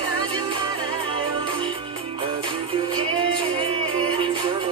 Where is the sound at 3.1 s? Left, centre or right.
Centre.